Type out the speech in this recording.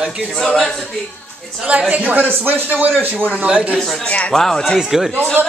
It's a recipe. You could have switched it with her, she wouldn't have known the difference. Yeah. Wow, it tastes good.